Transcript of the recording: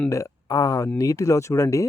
And ఆ నీటిలో చూడండి.